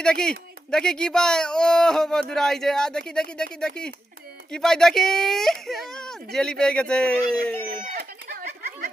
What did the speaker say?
দেখি দেখি কি পায়। ও বন্ধুরা, এই যে দেখি দেখি দেখি দেখি কি পাই, দেখি জেলি পেয়ে গেছে।